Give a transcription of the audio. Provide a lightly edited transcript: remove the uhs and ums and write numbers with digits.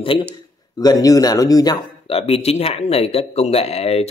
Thấy gần như là nó như nhau. Pin chính hãng này, các công nghệ.